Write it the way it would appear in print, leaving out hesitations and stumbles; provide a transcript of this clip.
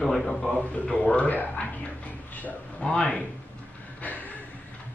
Like above the door. Yeah, I can't reach that far. Why?